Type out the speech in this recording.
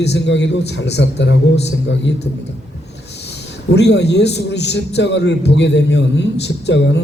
생각에도 잘 샀다라고 생각이 듭니다. 우리가 예수 그리스도 십자가를 보게 되면 십자가는